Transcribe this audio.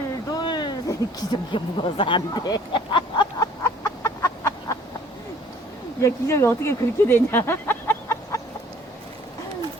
둘, 셋. 기저귀가 무거워서 안 돼. 야, 기저귀 어떻게 그렇게 되냐.